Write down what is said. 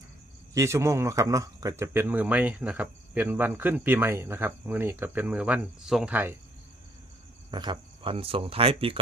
กี่ชั่วโมงเนาะครับเนาะก็จะเป็นมือใหม่นะครับ เป็นวันขึ้นปีใหม่นะครับ มื้อนี้ก็เป็นมื้อวันส่งท้าย นะครับวันส่งท้ายปีเก่า